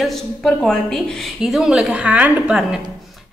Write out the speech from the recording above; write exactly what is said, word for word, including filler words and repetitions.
Super quality. இது உங்களுக்கு hand பாருங்கள்.